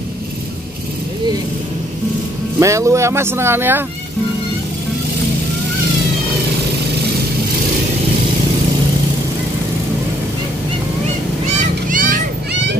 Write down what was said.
Melu ya Mas senengane ya.